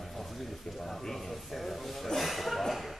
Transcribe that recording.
Che bambini ho sbagliato.